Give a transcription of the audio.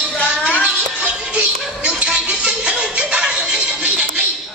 No time to say hello, goodbye. I'm late, I'm late, I'm late.